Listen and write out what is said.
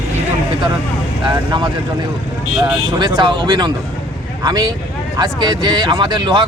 ঈদ উল ফিতর নামাজের জন্য শুভেচ্ছা ও অভিনন্দন। আমি আজকে যে আমাদের লোহা।